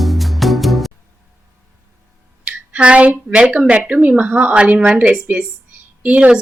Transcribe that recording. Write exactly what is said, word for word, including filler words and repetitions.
Hi, welcome back to me Maha all in one recipes. ఈరోజు.